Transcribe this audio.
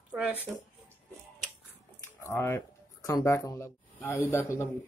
Russia. Alright, come back on level. Alright, we back with level.